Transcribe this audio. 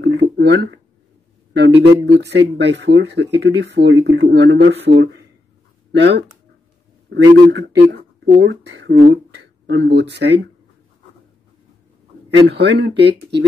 Equal to 1. Now divide both sides by 4, so a to the 4 equal to 1 over 4. Now we are going to take fourth root on both sides, and when we take even